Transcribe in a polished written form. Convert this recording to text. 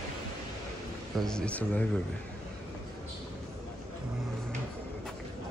Because it's a library.